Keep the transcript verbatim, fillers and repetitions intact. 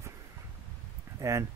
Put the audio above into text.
And